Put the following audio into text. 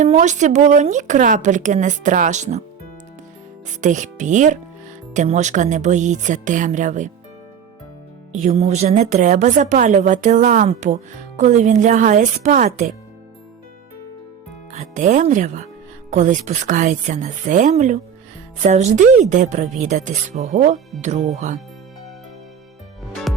Тимошці було ні крапельки не страшно. З тих пір Тимошка не боїться темряви. Йому вже не треба запалювати лампу, коли він лягає спати. А темрява, коли спускається на землю, завжди йде провідати свого друга.